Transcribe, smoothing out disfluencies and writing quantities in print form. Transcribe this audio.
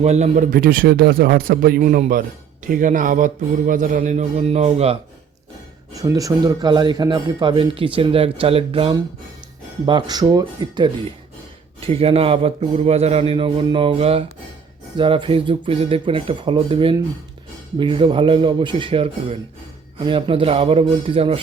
Mobile number video শেষে দেওয়া আছে, হোয়াটসঅ্যাপ বা ইমো নাম্বার। ঠিকানা আবাদপুকুর বাজার, রানীনগর, নওগাঁ। সুন্দর সুন্দর কালার এখানে আপনি পাবেন, কিচেন র্যাক, চালের ড্রাম, বাক্স ইত্যাদি। ঠিকানা আবাদপুকুর বাজার, রানীনগর, নওগাঁ। যারা ফেসবুক পেজে দেখবেন একটা ফলো দেবেন। ভিডিওটা ভালো লাগলে অবশ্যই শেয়ার করবেন। আমি আপনাদের আবারও বলতে যে আমরা।